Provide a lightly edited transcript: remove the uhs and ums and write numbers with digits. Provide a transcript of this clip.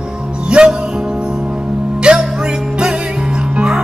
You're everything.